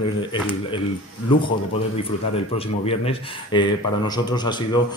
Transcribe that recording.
El lujo de poder disfrutar el próximo viernes, para nosotros ha sido